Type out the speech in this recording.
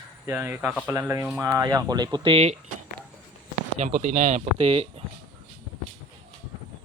Yan, kakapalan lang yung mga yan, kulay puti. Yan puti na yan, puti.